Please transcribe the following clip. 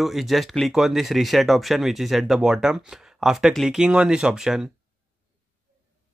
Is just click on this reset option which is at the bottom. After clicking on this option,